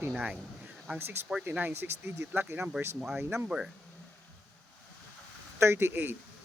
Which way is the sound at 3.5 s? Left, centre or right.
Centre.